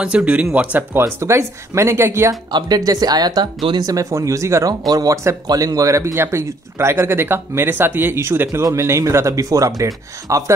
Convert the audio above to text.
During WhatsApp calls. तो guys मैंने क्या किया, अपडेट जैसे आया था 2 दिन से मैं फोन यूज ही कर रहा हूँ और व्हाट्सएप कॉलिंग वगैरह भी यहाँ पे ट्राई करके देखा, मेरे साथ ये इशू देखने को नहीं मिल रहा था before update. After.